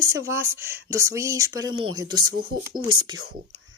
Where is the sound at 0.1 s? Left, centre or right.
Centre.